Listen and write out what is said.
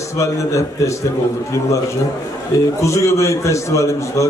Festivali'ne de hep destek olduk yıllarca. Kuzu Göbeği Festivalimiz var.